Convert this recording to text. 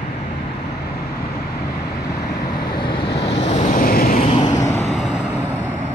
(no speech)